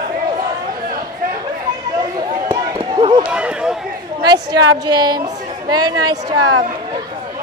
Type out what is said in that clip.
Nice job, James. Very nice job.